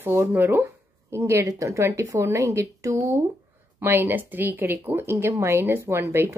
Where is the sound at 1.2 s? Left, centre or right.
Right.